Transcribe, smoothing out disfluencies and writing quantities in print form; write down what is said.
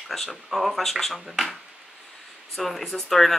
Kasya. Oo, kasya siyang ganun. So, isa-store na.